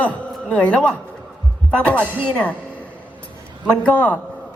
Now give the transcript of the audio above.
เหนื่อยแล้วว่ะ ฟังประวัติพี่เนี่ย มันก็